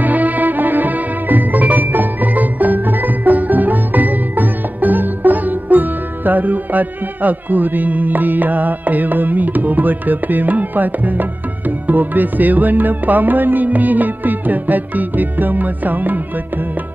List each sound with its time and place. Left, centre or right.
0.0 s music: right